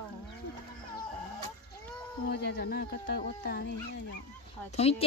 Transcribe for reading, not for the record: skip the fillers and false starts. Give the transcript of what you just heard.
Ôi giờ nó có tơ ô ta đi hay rồi. Thôi.